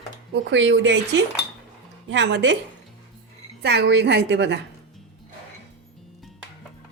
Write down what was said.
उकळी येऊ द्यायची. ह्यामध्ये चारोळी घालते बघा.